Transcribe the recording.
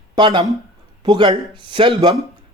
பணம், புகழ், செல்வம்.